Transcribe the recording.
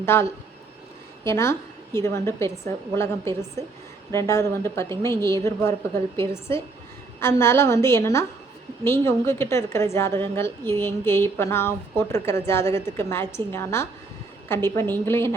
இருந்தால், ஏன்னா இது வந்து பெருசு, உலகம் பெருசு. ரெண்டாவது வந்து பார்த்திங்கன்னா இங்கே எதிர்பார்ப்புகள் பெருசு. அதனால் வந்து என்னென்னா, நீங்கள் உங்கள்கிட்ட இருக்கிற ஜாதகங்கள் இது எங்கே இப்போ நான் போட்டிருக்கிற ஜாதகத்துக்கு மேட்சிங் ஆனால் கண்டிப்பாக நீங்களும் என்னை.